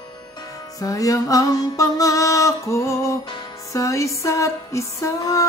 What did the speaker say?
Sayang ang pangako sa isa't isa.